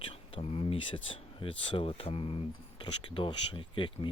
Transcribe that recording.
Там місяць від сили, там трошки довше, як